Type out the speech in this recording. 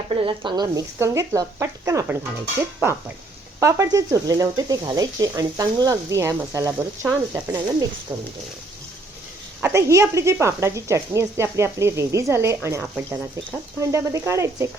आपण याला चांगलं मिक्स करून घेतलं. पटकन आपण घालायचे पापड. पापड जे चुरलेले होते ते घालायचे आणि चांगलं अगदी ह्या मसाल्याबरोबर छान असे आपण याला मिक्स करून घेणार. आता ही आपली जी पापडाची चटणी असते आपली आपली रेडी झाले आणि आपण त्याला एका भांड्यामध्ये काढायचे.